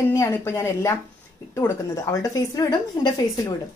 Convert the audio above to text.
തന്നെയാണ് ഇപ്പൊ ഞാൻ എല്ലാം ഇട്ട് കൊടുക്കുന്നത്. അവളുടെ ഫേസിലും ഇടും, എന്റെ ഫേസിലും ഇടും.